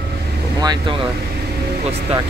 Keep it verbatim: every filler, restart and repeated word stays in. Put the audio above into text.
Vamos lá então, galera. Encostar aqui.